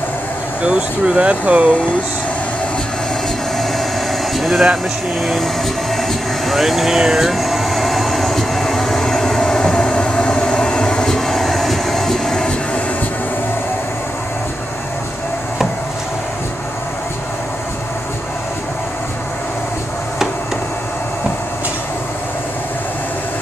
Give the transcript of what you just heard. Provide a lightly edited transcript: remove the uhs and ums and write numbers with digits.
Goes through that hose into that machine right in here.